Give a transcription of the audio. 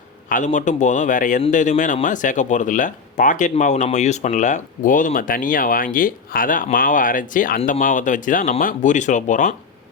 அது மட்டும் போதும், வேறு எந்த இதுவுமே நம்ம சேர்க்க போகிறதில்ல. பாக்கெட் மாவு நம்ம யூஸ் பண்ணல. கோதுமை தனியாக வாங்கி அதை மாவை அரைச்சி அந்த மாவை வச்சு தான் நம்ம பூரி சுட போகிறோம்.